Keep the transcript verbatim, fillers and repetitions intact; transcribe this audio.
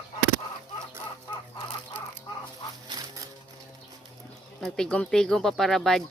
Nagtigom-tigom pa para.